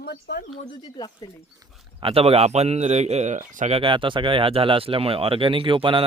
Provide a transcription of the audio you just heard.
किंमत पण मोजूचीच लागतली. आता बघा, आपण सगळं काय आता सगळं ह्या झाला असल्यामुळे ऑर्गॅनिक ह्योपणा.